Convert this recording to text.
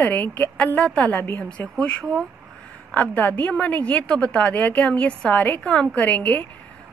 करें कि अल्लाह ताला भी हमसे खुश हो। अब दादी अम्मा ने ये तो बता दिया कि हम ये सारे काम करेंगे।